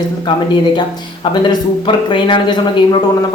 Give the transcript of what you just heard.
Comment ചെയ്തേക്കാം. അപ്പോൾ എന്തായാലും സൂപ്പർ ക്രെയിൻ ആണ് ഗൈസ് നമ്മുടെ ഗെയിമിലോട്ട് കൊണ്ടുവന്നത്.